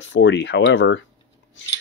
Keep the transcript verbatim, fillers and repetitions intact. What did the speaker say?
forty. However,